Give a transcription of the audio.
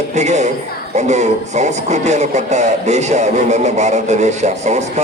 ಜಗತ್ತಿಗೆ ಒಂದು ಸಂಸ್ಕೃತಿಯನ್ನು ಕೊಟ್ಟ ದೇಶ ಅದು ನನ್ನ ಭಾರತ ದೇಶ. ಸಂಸ್ಕಾರ.